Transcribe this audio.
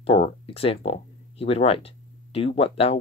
For example, he would write, "Do what thou